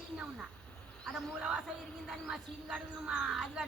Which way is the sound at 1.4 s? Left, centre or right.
Centre.